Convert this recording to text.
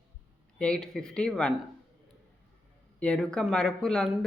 851. ఎరుక మరపులందు.